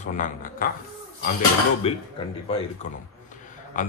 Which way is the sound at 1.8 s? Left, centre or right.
Centre.